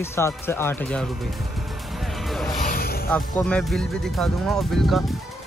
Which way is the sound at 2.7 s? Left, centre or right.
Left.